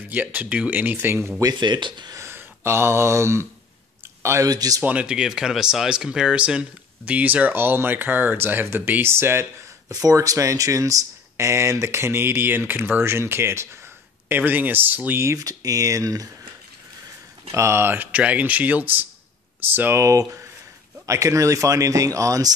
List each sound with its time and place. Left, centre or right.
0.1 s speech: right
1.4 s speech: right
2.1 s speech: right
4.5 s speech: right
4.8 s speech: centre; by 9.5 s right
9.8 s speech: right
15.2 s speech: right
17.5 s speech: right
20.0 s speech: right